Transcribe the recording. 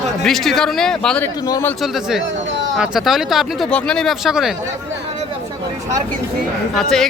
বৃষ্টির কারণে বাজার একটু নর্মাল চলতেছে। আচ্ছা, তাহলে তো আপনি তো বকনা নিয়ে ব্যবসা করেন। আচ্ছা।